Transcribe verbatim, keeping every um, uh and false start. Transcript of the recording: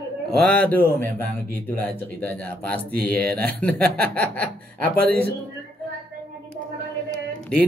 Waduh, memang gitulah ceritanya pasti ya. Apa di Di